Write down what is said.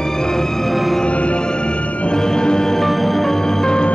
(no speech)